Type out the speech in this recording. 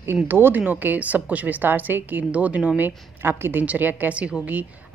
इन 2 दिनों के सब कुछ विस्तार से कि इन 2 दिनों में आपकी दिनचर्या कैसी होगी।